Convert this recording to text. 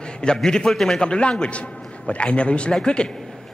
It's a beautiful thing when it comes to language. But I never used to like cricket.